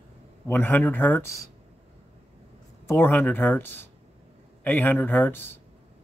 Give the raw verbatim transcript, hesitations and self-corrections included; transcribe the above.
one hundred hertz, four hundred hertz, eight hundred hertz,